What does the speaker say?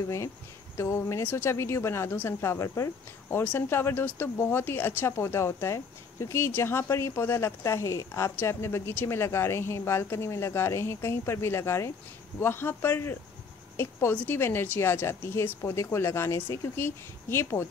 हुए हैं, तो मैंने सोचा वीडियो बना दूं सनफ्लावर पर। और सनफ्लावर दोस्तों बहुत ही अच्छा पौधा होता है, क्योंकि जहाँ पर ये पौधा लगता है, आप चाहे अपने बगीचे में लगा रहे हैं, बालकनी में लगा रहे हैं, कहीं पर भी लगा रहे हैं, वहाँ पर एक पॉजिटिव एनर्जी आ जाती है इस पौधे को लगाने से, क्योंकि ये पौधा।